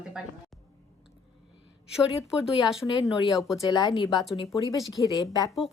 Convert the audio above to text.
পারি। শরীয়তপুর ২ আসনের নড়িয়া উপজেলায় নির্বাচনী পরিবেশ ঘিরে ব্যাপক